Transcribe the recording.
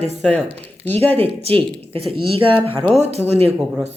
됐어요? 2가 됐지. 그래서 2가 바로 두 근의 곱으로.